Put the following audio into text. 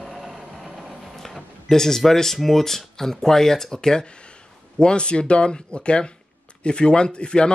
This is very smooth and quiet, okay? Once you're done, okay, if you are not